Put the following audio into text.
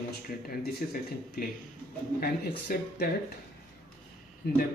Demonstrate, and this is, I think, play. And except that in the